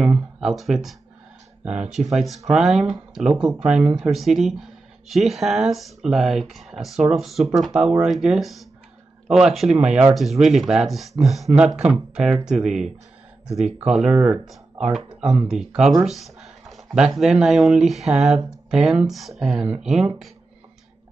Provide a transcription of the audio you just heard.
Outfit. She fights crime, local crime in her city. She has like a sort of superpower, I guess. Oh, actually, my art is really bad. It's not compared to the colored art on the covers. Back then, I only had pens and ink.